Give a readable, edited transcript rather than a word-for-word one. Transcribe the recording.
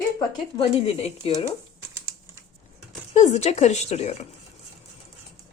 Bir paket vanilin ekliyorum. Hızlıca karıştırıyorum.